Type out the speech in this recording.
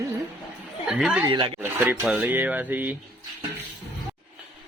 મીંદડી લાગે. શ્રીફળ લઈ આવ્યા છીએ.